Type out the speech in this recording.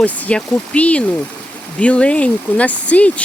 Ось яку піну, біленьку, насичену.